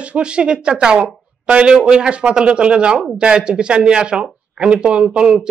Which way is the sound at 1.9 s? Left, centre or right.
Centre.